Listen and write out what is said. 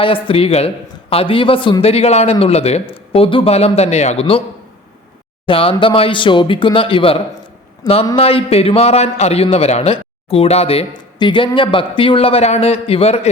സ്ത്രീകൾ അതീവ സുന്ദരികളാണെന്നുള്ളത് പൊതുഫലം തന്നെയാകുന്നു. ശാന്തമായി ശോഭിക്കുന്ന ഇവർ നന്നായി പെരുമാറാൻ അറിയുന്നവരാണ്. കൂടാതെ തികഞ്ഞ ഭക്തിയുള്ളവരാണ് ഇവർ.